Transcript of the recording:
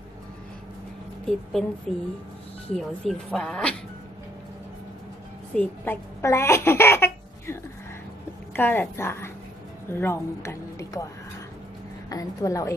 ติดเป็นสีเขียวสีฟ้า สีแปลกๆ ก็เดี๋ยวจะ ลองกันดีกว่า อันนั้นตัวเราเอง